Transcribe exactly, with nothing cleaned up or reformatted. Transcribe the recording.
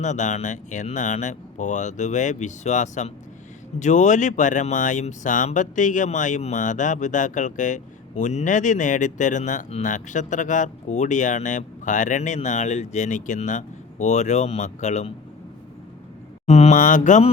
താണ് എന്നാണ് പൊതുവെ വിശ്വാസം. ജോലിപരമായും സാമ്പത്തികമായും മാതാപിതാക്കൾക്ക് ഉന്നതി നേടിത്തരുന്ന നക്ഷത്രക്കാർ കൂടിയാണ് ഭരണി നാളിൽ ജനിക്കുന്ന ഓരോ മക്കളും. മകം.